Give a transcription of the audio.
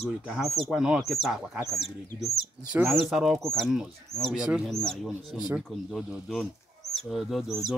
Ka ha fụkwa na ọkịta akwa ka a ka bidoro ebido na nsara ọkụ ka m nọzi na ọ bụ ya bụ ihe nna ya unu si unu biko ndododonu odododo.